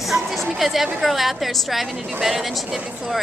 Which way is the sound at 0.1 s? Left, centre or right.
Centre.